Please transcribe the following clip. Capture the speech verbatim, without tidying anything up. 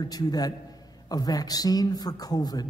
Or two that a vaccine for COVID.